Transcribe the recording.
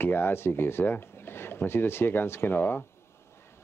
Glasig ist. Ja. Man sieht das hier ganz genau.